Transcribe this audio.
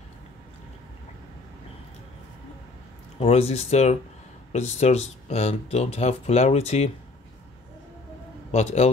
Resistors don't have polarity, but